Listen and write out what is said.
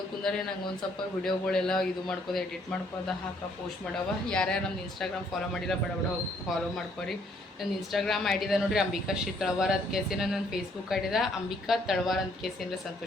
ಕುಂದರೆ ನಂಗೆ ಒಂದು ಸ್ವಲ್ಪ ವಿಡಿಯೋಗಳೆಲ್ಲ ಇದು ಮಾಡ್ಕೋದು, ಎಡಿಟ್ ಮಾಡ್ಕೋದ, ಹಾಕ ಪೋಸ್ಟ್ ಮಾಡವ. ಯಾರ್ಯಾರು ನಮ್ಮ ಇನ್ಸ್ಟಾಗ್ರಾಮ್ ಫಾಲೋ ಮಾಡಿಲ್ಲ, ಬಡ ಬಡ ಹೋಗಿ ಫಾಲೋ ಮಾಡ್ಕೊರಿ. ನನ್ನ ಇನ್ಸ್ಟಾಗ್ರಾಮ್ ಐಡಿದ ನೋಡ್ರಿ, ಅಂಬಿಕಾ ಶ್ರೀ ತಳವಾರ ಅಂತ ಕೇಸಿನ. ನನ್ನ ಫೇಸ್ಬುಕ್ ಐಡಿದ ಅಂಬಿಕಾ ತಳವಾರ್ ಅಂತ ಕೇಸಿಂದ್ರ ಸಂತೋಷ.